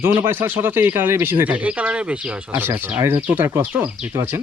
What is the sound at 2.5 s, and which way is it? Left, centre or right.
Speech, right.